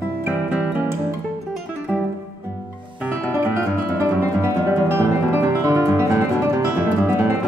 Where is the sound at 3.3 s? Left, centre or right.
Right.